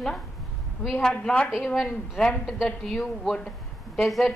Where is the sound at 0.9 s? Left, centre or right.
Centre.